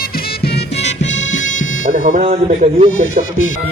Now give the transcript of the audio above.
અને હમણાં જ મેં કહ્યું કે શક્તિ.